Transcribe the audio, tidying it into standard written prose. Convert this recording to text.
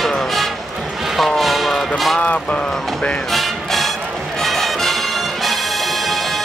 Called the Mob Band.